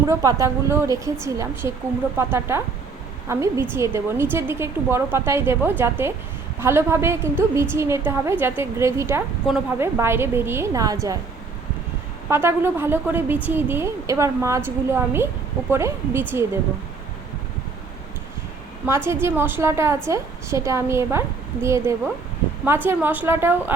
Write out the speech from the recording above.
কুমড়ো পাতাগুলো রেখেছিলাম, সেই কুমড়ো পাতাটা আমি বিছিয়ে দেব। নিচের দিকে একটু বড় পাতাই দেব, যাতে ভালোভাবে কিন্তু বিছিয়ে নিতে হবে, যাতে গ্রেভিটা কোনোভাবে বাইরে বেরিয়ে না যায়। পাতাগুলো ভালো করে বিছিয়ে দিয়ে এবার মাছগুলো আমি উপরে বিছিয়ে দেব। মাছের যে মশলাটা আছে সেটা আমি এবার দিয়ে দেব। মাছের মশলাটাও।